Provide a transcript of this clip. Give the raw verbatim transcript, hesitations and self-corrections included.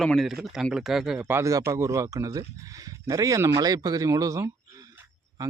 மனிதர்கள் தங்களுக்காக பாதுகாப்பாக உருவாக்குனது. நிறைய அந்த மலைப்பகுதி முழுவதும்.